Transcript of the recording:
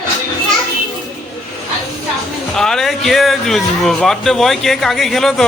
আরে কে birthday boy cake আগে খেলো তো।